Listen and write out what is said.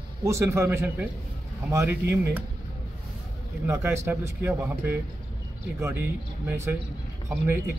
उस इंफॉर्मेशन पे हमारी टीम ने एक नाका इस्टेब्लिश किया। वहाँ पे एक गाड़ी में से हमने एक।